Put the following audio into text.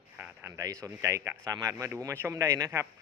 ถ้าท่านใดสนใจก็สามารถมาดูมาชมได้นะครับ